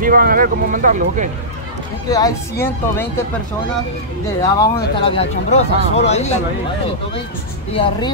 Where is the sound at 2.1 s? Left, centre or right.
Centre.